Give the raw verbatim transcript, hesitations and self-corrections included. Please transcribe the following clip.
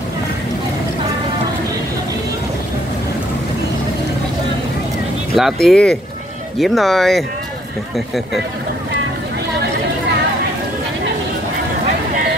ลาตี ยิ้มหน่อย